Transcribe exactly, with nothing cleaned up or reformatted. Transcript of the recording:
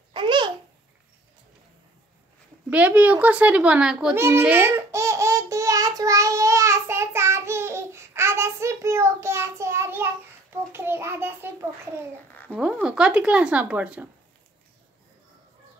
अनि बेबी, यो कसरी बनाएको तिमीले? A A D H Y A S H R E Aadhyashree P O K H A R E L Pokharel, Aadhyashree Pokharel. हो, कति क्लासमा पढ्छौ?